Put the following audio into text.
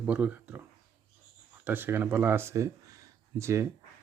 বর্গক্ষেত্র। অর্থাৎ সেখানে বলা আছে যে